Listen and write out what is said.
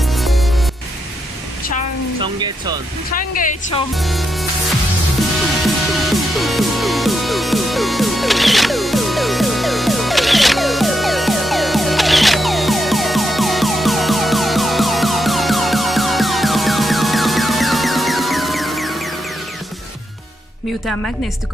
청계천. 청계천. Miután megnéztük.